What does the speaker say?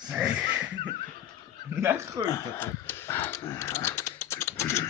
Na chuj to.